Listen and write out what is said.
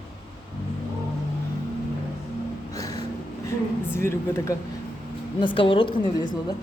Звірюка така. На сковородку не влізла, да?